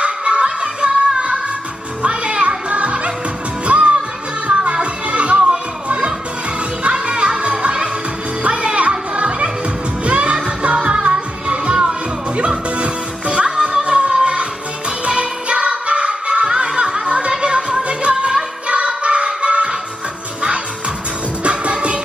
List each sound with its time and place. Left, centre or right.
0.0 s music: right
18.7 s music: right
21.5 s music: right